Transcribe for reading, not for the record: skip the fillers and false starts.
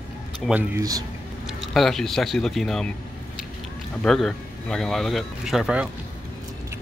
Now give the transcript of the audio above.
Wendy's. That's actually a sexy looking a burger. I'm not gonna lie, look at it. You try to fry out.